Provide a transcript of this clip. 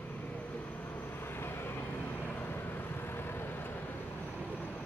(no speech)